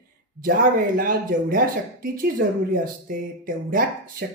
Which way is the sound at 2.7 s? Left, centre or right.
Right.